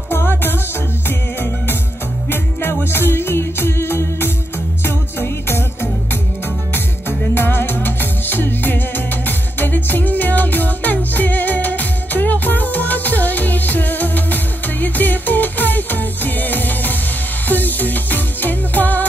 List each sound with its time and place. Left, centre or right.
0.1 s music: left